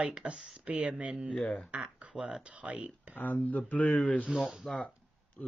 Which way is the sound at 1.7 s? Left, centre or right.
Right.